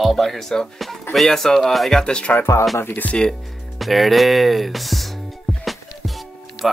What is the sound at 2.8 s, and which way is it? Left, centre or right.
Speech, left.